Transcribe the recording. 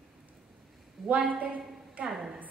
Walter Cárdenas.